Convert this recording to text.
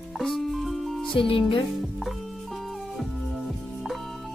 Cylinder.